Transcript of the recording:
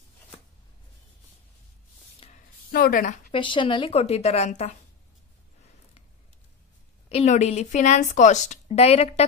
ನೋಡೋಣ ಕ್ವೆಶನ್ ಅಲ್ಲಿ ಕೊಟ್ಟಿದ್ದಾರ ಅಂತ. ಇಲ್ಲಿ ನೋಡಿ, ಇಲ್ಲಿ finance cost direct.